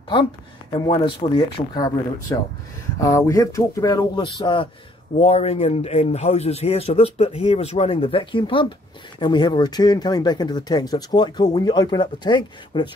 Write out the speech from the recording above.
pump, and one is for the actual carburettor itself. We have talked about all this wiring and hoses here. So this bit here is running the vacuum pump, and we have a return coming back into the tank. So it's quite cool when you open up the tank, when it's